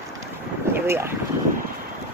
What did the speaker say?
Here we are.